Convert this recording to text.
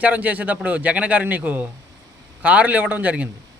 ప్రచారం చేసేటప్పుడు జగన్ గారు నీకు కార్లు ఇవ్వడం జరిగింది.